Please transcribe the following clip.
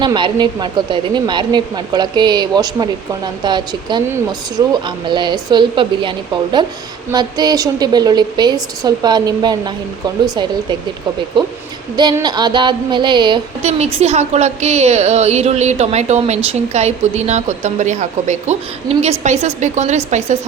Marinate ಮಾಡ್ಕೋತಾ ಇದ್ದೀನಿ. Marinate ಮಾಡ್ಕೊಳ್ಳೋಕ್ಕೆ ವಾಶ್ ಮಾಡಿ ಇಟ್ಕೊಂಡಂಥ ಚಿಕನ್, ಮೊಸರು, ಆಮೇಲೆ ಸ್ವಲ್ಪ ಬಿರಿಯಾನಿ ಪೌಡರ್ ಮತ್ತು ಶುಂಠಿ ಬೆಳ್ಳುಳ್ಳಿ ಪೇಸ್ಟ್, ಸ್ವಲ್ಪ ನಿಂಬೆಹಣ್ಣನ್ನ ಹಿಂಡ್ಕೊಂಡು ಸೈಡಲ್ಲಿ ತೆಗೆದಿಟ್ಕೋಬೇಕು. Then ಅದಾದಮೇಲೆ ಮತ್ತು ಮಿಕ್ಸಿ ಹಾಕೊಳ್ಳೋಕ್ಕೆ ಈರುಳ್ಳಿ, ಟೊಮೆಟೊ, ಮೆಣಸಿನ್ಕಾಯಿ, ಪುದೀನ, ಕೊತ್ತಂಬರಿ ಹಾಕೋಬೇಕು. ನಿಮಗೆ ಸ್ಪೈಸಸ್ ಬೇಕು ಅಂದರೆ ಸ್ಪೈಸಸ್.